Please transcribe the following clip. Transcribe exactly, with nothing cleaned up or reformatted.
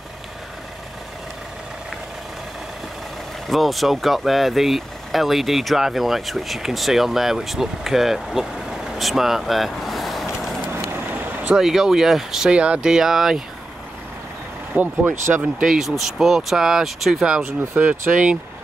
I've also got there the L E D driving lights, which you can see on there, which look uh, look smart there. So there you go, your C R D I one point seven diesel Sportage two thousand thirteen.